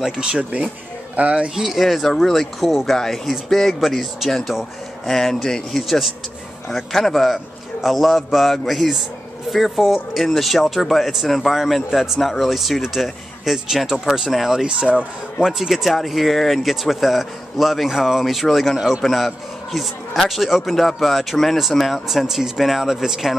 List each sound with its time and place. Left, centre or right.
0.0 s speech: centre
0.4 s speech: right
1.6 s speech: centre